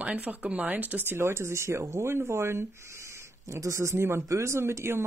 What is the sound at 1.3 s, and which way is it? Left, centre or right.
Speech, right.